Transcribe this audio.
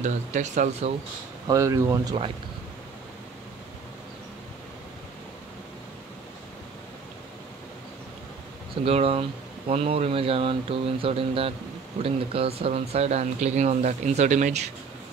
The text also, however you want to like. So go down, one more image I want to insert in that, putting the cursor on side and clicking on that insert image.